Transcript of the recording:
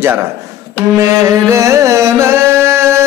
जरा मेरे।